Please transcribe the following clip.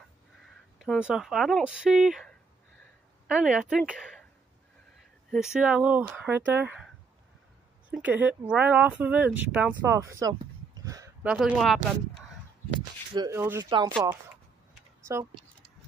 Turn this off. I don't see any. I think, you see that little right there? I think it hit right off of it and just bounced off. So nothing will happen. It'll just bounce off. So.